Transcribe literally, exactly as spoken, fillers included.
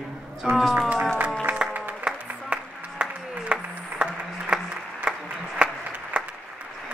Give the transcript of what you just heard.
So we just want to say thanks. Oh, that's so nice. So thanks, guys.